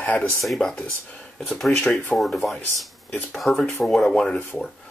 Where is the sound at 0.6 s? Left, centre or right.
Centre.